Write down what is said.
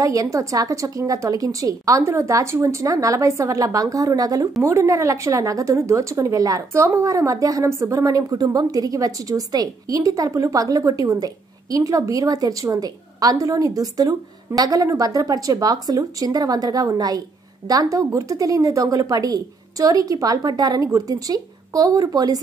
ఎంతో చాకచక్యంగా తొలగించి అందులో దాచి ఉంచిన 40 సవర్ల బంగారు నగలు, 3.5 లక్షల నగదును దోచుకుని వెళ్లారు. సోమవారం మధ్యాహ్నం సుబ్రహ్మణ్యం కుటుంబం తిరిగి వచ్చి చూస్తే ఇంటి తలుపులు పగలగొట్టి ఉంది. ఇంట్లో బీరువా తెరిచి ఉంది. అందులోని దుస్తులు, నగలను భద్రపరిచే బాక్సులు చిందరవందరగా ఉన్నాయి. దాంతో గుర్తు తెలియని దొంగలు పడి చోరీకి పాల్పడ్డారని గుర్తించి కోవూరు పోలీసులు.